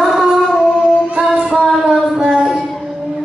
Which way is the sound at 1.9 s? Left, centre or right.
Centre.